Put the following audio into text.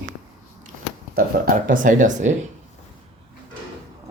তারপর আরেকটা সাইড আছে।